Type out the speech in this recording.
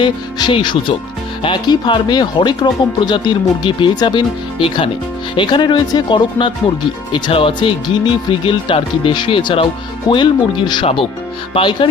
সেই সুযোগ। একই ফার্মে হরেক রকম প্রজাতির মুরগি পেয়ে যাবেন এখানে। এখানে রয়েছে করকনাথ মুরগি, এছাড়াও আছে গিনি, ফ্রিগেল, টার্কি দেশি, এছাড়াও কোয়েল মুরগির শাবক। পাইকারি।